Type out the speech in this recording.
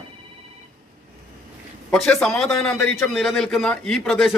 പക്ഷേ സമാധാന അന്തരീക്ഷം നിലനിൽക്കുന്ന ഈ പ്രദേശത്ത്.